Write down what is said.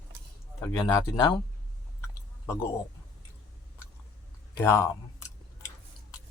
Lagyan natin ng bagoong. Yan.